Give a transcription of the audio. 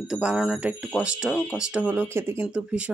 কিন্তু বানানোটা একটু কষ্ট কষ্ট হলেও খেতে কিন্তু ভীষণ।